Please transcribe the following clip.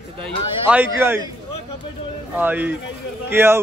آئی کی آئی آئی کی۔